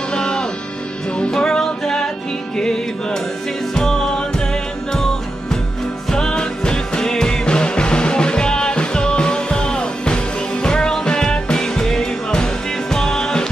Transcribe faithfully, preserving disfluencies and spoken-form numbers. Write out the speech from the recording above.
Loved the world that He gave us His one and only Son to save us. For God so loved the world that He gave us His one.